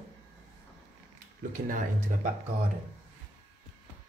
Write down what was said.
Looking out into the back garden.